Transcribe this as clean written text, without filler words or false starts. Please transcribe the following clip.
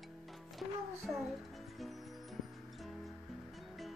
Another side.